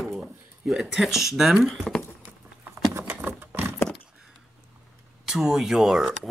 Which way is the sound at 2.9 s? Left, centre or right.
Right.